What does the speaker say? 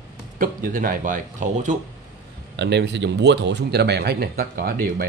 Cúp như thế này và thổ xuống. Anh em sẽ dùng búa thổ xuống cho nó bèn hết này, tất cả đều bèn.